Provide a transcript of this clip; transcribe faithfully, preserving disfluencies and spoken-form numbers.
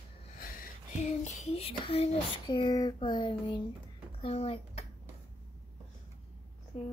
And he's kind of scared, but I mean, kind of like.